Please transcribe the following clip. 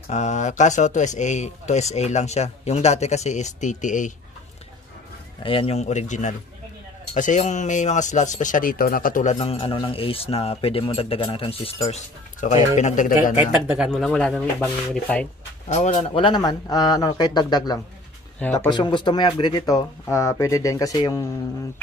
Kaso 2SA lang siya. Yung dati kasi is TTA. Ayan yung original. Kasi yung may mga slots pa siya dito na katulad ng ano ng Ace na pwede mo dagdagan ng transistors. So kaya pinagdagdagan na. Kahit dagdagan mo lang, wala nang ibang modify. Wala naman. Ano, kahit dagdag lang. Tapos kung gusto mo i-upgrade ito, pwede din kasi yung